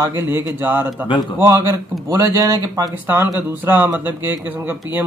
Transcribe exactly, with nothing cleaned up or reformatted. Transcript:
आगे लेके जा रहा था। वो अगर बोला जाए ना कि पाकिस्तान का दूसरा मतलब कि एक किस्म का पीएम।